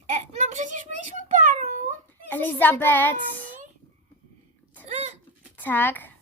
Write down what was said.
No przecież byliśmy parą. Elizabeth. Tak.